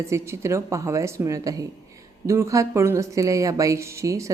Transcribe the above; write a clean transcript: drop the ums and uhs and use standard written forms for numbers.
चित्र पाहावयास मिळत आहे. धुळखात पडून असलेल्या या बाईक्सची.